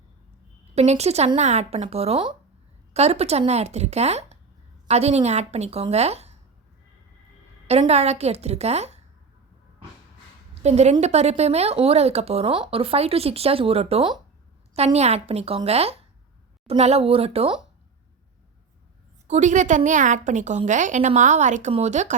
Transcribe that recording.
இப்போ next chana add பண்ண போகிறோம். கருப்பு சன்னா எடுத்திருக்கேன், அதையும் நீங்கள் ஆட் பண்ணிக்கோங்க. 2 அழாக்கு எடுத்திருக்கேன். இப்போ இந்த 2 பருப்பையுமே ஊற வைக்க போகிறோம். ஒரு 5 to 6 hours ஊறட்டும். தண்ணியை ஆட் பண்ணிக்கோங்க. இப்போ நல்லா ஊறட்டும். குடிக்கிற தண்ணியை ஆட் பண்ணிக்கோங்க. ஏன்னா மாவு அரைக்கும் போது.